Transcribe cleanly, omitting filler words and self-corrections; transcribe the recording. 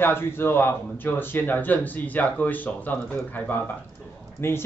下去之后啊，我们就先来认识一下各位手上的这个开发板。你。